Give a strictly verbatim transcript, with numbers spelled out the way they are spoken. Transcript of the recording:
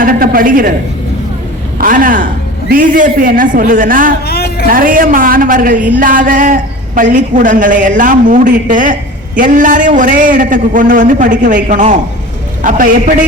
நடத்தப்படுகிறது. ஆனா பிஜேபி என்ன சொல்லுதுன்னா, நிறைய மாணவர்கள் இல்லாத பள்ளிக்கூடங்களை எல்லாம் மூடிட்டு எல்லாரையும் ஒரே இடத்துக்கு கொண்டு வந்து படிக்க வைக்கணும். அப்ப எப்படி?